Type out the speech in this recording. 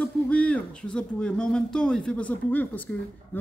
Pour rire, je fais ça pour rire. Mais en même temps, il fait pas ça pour rire parce que.